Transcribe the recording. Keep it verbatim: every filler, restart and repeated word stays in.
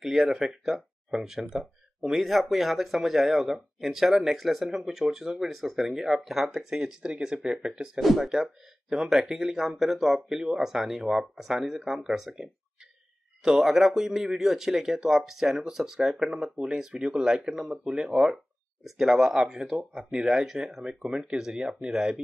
Clear effect का function था। उम्मीद है आपको यहाँ तक समझ आया होगा। इंशाल्लाह नेक्स्ट लेसन में हम कुछ और चीज़ों पर डिस्कस करेंगे। आप यहाँ तक सही अच्छी तरीके से प्रैक्टिस करें ताकि आप जब हम प्रैक्टिकली काम करें तो आपके लिए वो आसानी हो, आप आसानी से काम कर सकें। तो अगर आपको ये मेरी वीडियो अच्छी लगी है तो आप इस चैनल को सब्सक्राइब करना मत भूलें, इस वीडियो को लाइक करना मत भूलें और इसके अलावा आप जो है तो अपनी राय जो है हमें कमेंट के ज़रिए अपनी राय भी।